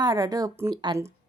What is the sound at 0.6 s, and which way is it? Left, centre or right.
Speech, right.